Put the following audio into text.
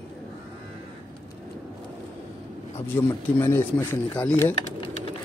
अब जो मिट्टी मैंने इसमें से निकाली है।